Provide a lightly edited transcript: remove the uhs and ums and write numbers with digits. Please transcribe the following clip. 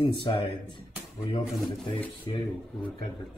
Inside, we open the tapes here, we cut the